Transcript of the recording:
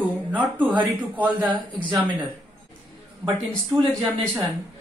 Not to hurry to call the examiner. But in stool examination,